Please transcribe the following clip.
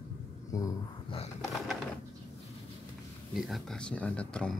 Mantap. Di atasnya ada.